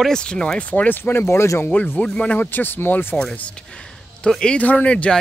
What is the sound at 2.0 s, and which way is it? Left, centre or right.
Speech, centre.